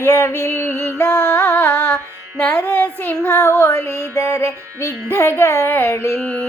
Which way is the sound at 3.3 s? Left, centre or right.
Left.